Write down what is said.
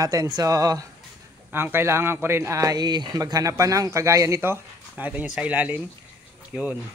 Natin. So, ang kailangan ko rin ay maghanap pa ng kagaya nito. Nakita niyo sa ilalim. Yun.